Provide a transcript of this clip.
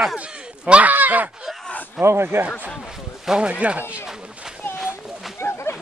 Oh my gosh. Oh my gosh. Oh my gosh.